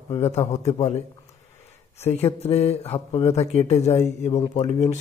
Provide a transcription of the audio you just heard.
ব্যথা হতে পারে। সেই ক্ষেত্রে হাত পা ব্যথা কেটে যায় এবং পলিবিয়ন।